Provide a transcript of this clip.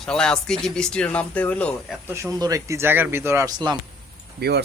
শালা আজকে কি বৃষ্টির নামতে হইলো? এত সুন্দর একটি জায়গার ভিতরে আসলাম ভিউয়ার্স।